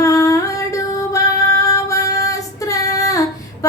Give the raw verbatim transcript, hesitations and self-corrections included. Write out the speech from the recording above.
ಮಾಡುವ ವಸ್ತ್ರ.